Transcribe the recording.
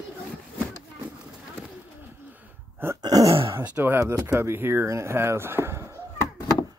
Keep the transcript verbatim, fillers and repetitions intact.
I still have this cubby here, and it has